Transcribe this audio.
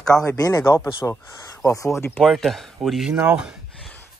O carro é bem legal, pessoal. Ó, forro de porta original.